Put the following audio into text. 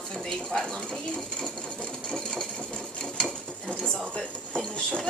Often be quite lumpy, and dissolve it in the sugar.